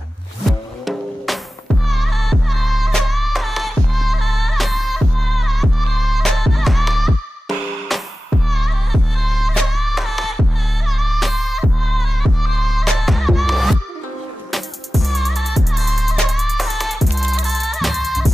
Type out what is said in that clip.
(no speech)